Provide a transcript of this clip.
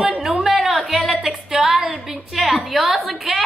Un número que le texteó al pinche adiós o qué.